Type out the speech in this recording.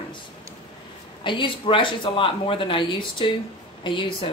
I use brushes a lot more than I used to. I use a